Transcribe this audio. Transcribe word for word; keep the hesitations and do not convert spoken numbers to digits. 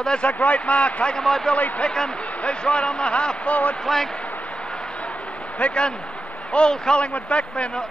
There's a great mark taken by Billy Picken, who's right on the half-forward flank. Picken, all Collingwood backmen.